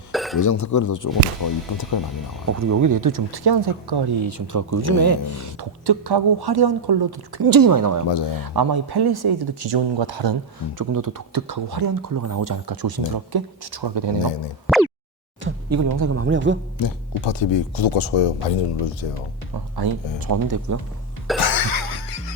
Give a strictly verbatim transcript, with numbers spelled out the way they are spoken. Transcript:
외장 색깔에서 조금 더 이쁜 색깔이 많이 나와요. 어, 그리고 여기 얘도 좀 특이한 색깔이 좀 들어갔고 요즘에 독특하고 화려한 컬러도 굉장히 많이 나와요. 맞아요. 아마 이 팰리세이드도 기존과 다른 조금 더, 더 독특하고 화려한 컬러가 나오지 않을까 조심스럽게 추측하게 되네요. 네네. 자, 이걸 영상을 마무리하고요. 네, 우파티비 구독과 좋아요 많이 눌러주세요. 어, 아니, 저는 되고요.